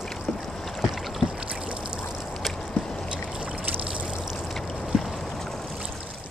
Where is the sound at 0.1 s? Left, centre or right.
Centre.